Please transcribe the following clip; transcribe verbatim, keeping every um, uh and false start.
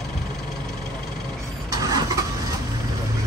(no speech)